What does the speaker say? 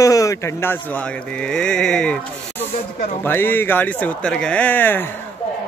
ठंडा स्वागत है। तो भाई गाड़ी से उतर गए।